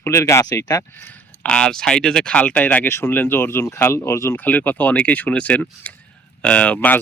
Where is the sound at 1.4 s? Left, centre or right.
Centre.